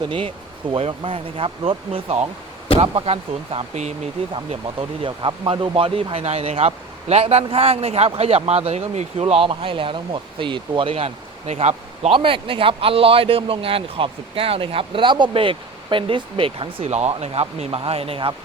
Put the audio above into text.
ตัวนี้สวยมากๆนะครับ รถมือ 2 รับประกันศูนย์3ปี มีที่สามเหลี่ยมมอโต้ที่เดียวครับ มาดูบอดี้ภายในนะครับ และด้านข้างนะครับ ขยับมาตอนนี้ก็มีคิ้วล้อมาให้แล้วทั้งหมด 4 ตัวด้วยกันนะครับล้อแม็กนะครับอัลลอยเดิมโรงงานขอบ 19 นะครับ ระบบเบรกเป็นดิสเบรกทั้ง 4 ล้อนะครับ มีมาให้นะครับ